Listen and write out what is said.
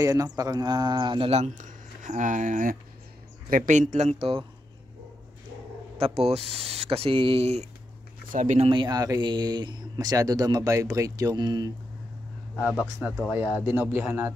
Ano, parang ano lang, repaint lang to. Tapos kasi sabi ng may-ari eh, masyado daw ma-vibrate yung box na to, kaya dinoblihan natin.